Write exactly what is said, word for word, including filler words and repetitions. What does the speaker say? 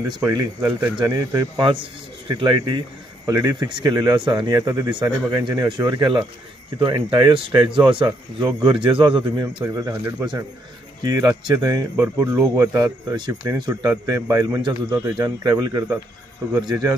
दीस पयलीं जाल्यार तेंच्यांनी थंय पांच स्ट्रीट लायटी ऑलरेडी फिक्स केलेल्यो आसा आनी येता त्या दिसांनी म्हाका तेंच्यांनी अश्योर केला की तो एंटायर स्ट्रेच जो आसा, जो गरजेचो आसा, तुमी सांगता ते हंड्रेड पर्संट की रातचे थंय भरपूर लोक वतात, शिफ्टींनी सुट्टात, ते बायल मनशां सुद्दां थंयच्यान ट्रॅवल करतात, सो गरजेचें.